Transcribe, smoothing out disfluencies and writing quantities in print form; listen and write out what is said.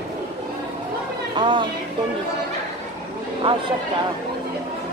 Ah, don't use. Ah, shut down.